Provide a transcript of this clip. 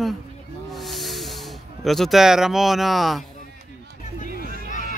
Raso terra, Mona.